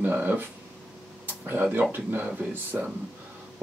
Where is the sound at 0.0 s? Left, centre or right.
Right.